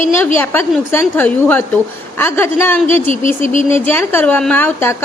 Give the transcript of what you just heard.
વ્યાપક નુકસાન થયું હતું. આ ઘટના અંગે જીપીસીબીને જાણ કરવામાં આવતા.